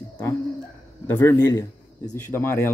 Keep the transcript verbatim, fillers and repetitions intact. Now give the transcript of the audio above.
Tá? Da vermelha. Existe da amarela.